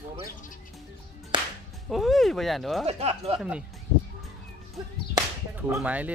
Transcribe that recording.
โอ้ยบ่ย่านดอก ส่ำนี้ ถูไม้เล